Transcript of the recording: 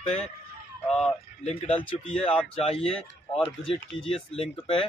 पे लिंक डल चुकी है, आप जाइए और विजिट कीजिए इस लिंक पे।